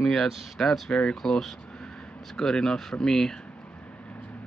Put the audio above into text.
Me, that's very close. It's good enough for me.